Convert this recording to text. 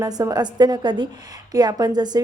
असं असते ना कधी की आपण जसे.